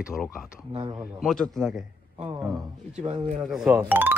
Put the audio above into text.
取ろうかと。なるほど。もうちょっとだけ。一番上のところ。そうそう。